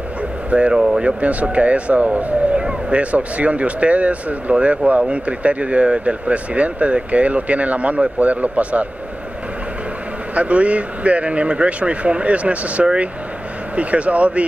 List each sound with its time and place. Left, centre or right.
0.5 s speech: right
1.2 s speech: right
10.3 s speech: right